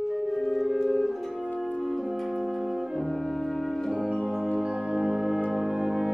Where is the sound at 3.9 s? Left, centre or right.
Centre.